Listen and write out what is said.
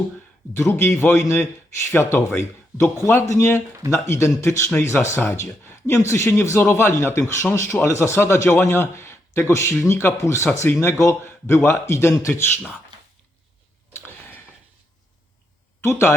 II wojny światowej. Dokładnie na identycznej zasadzie. Niemcy się nie wzorowali na tym chrząszczu, ale zasada działania tego silnika pulsacyjnego była identyczna. Tutaj